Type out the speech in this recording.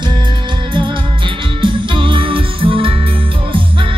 Tus ojos.